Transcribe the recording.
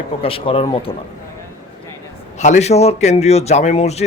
প্রকাশ করার মতো না। হালিশহর কেন্দ্রীয় জামে মসজিদ।